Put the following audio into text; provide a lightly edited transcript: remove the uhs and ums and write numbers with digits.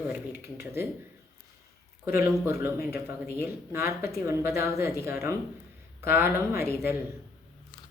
வரவிருக்கின்றது. குறளும் பொருளும் என்ற பகுதியில் 49வது அதிகாரம் காலம் அறிதல்.